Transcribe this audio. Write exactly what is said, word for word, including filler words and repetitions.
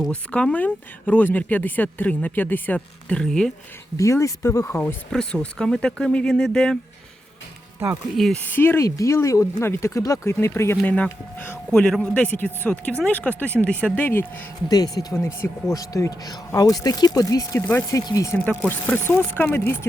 Присосками, розмір п'ятдесят три на п'ятдесят три, білий з П В Х, ось з присосками такими він іде. Так, і сірий, білий, от навіть такий блакитний, приємний на колір. десять відсотків знижка, сто сімдесят дев'ять десять вони всі коштують. А ось такі по двісті двадцять вісім, також з присосками, двісті.